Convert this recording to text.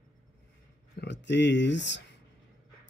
And with these,